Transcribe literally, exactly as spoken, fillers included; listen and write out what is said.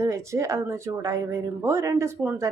വെച്ച് അതൊന്ന് ചൂടായി വരുമ്പോൾ രണ്ട് സ്പൂൺ.